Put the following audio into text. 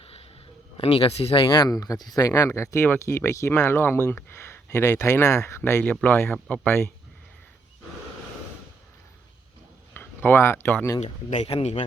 อันนี้ก็สิใช้งานก็ขี่ว่าขี่ไปขี่มาลองมึงให้ได้ไถนาได้เรียบร้อยครับ เอาไป เพราะว่าจอดหนึ่งอยากได้คันนี้มา